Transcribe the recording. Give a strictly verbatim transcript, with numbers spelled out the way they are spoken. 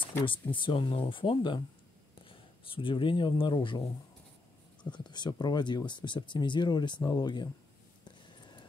Из пенсионного фонда, с удивлением обнаружил, как это все проводилось. То есть оптимизировались налоги.